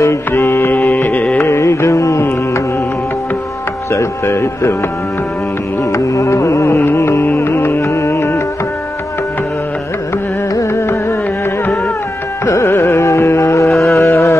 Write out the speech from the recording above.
భజేహం సతతం.